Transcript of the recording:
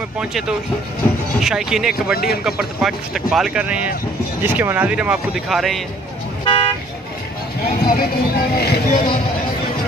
में पहुँचे तो शायकीन कबड्डी उनका पुरतपाक इस्तकबाल कर रहे हैं, जिसके मनाजिर हम आपको दिखा रहे हैं।